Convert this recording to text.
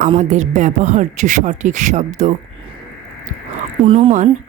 আমাদের ব্যবহার্য সঠিক শব্দ। অনুমান।